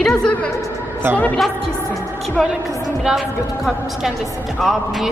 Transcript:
Biraz övün. Tamam. Sonra biraz kesin. Ki böyle kızın biraz götü kalkmışken desin ki aa bu niye